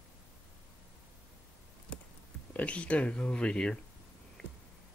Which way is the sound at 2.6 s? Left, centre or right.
Left.